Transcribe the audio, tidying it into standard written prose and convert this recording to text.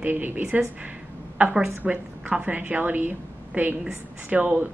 Day-to-day basis. Of course, with confidentiality things still.